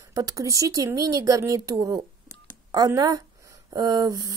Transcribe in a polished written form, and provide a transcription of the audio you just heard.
Подключите мини-гарнитуру. Она